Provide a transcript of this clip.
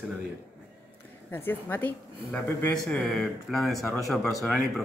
Nadie. Gracias, Mati. La PPS, Plan de Desarrollo Personal y